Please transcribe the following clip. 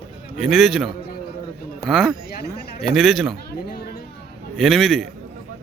ఎన్ని తెచ్చినావు? ఆ? ఎన్ని తెచ్చినావు? 8.